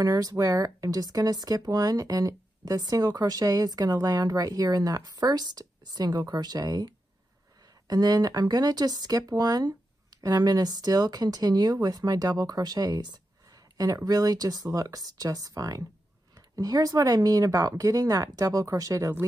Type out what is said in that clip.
Corners where I'm just going to skip one, and the single crochet is going to land right here in that first single crochet. And then I'm going to just skip one, and I'm going to still continue with my double crochets. And it really just looks just fine. And here's what I mean about getting that double crochet to